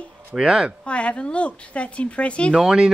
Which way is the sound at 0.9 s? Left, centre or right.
Left.